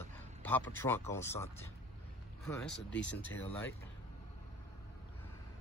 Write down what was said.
Pop a trunk on something. Huh, that's a decent tail light.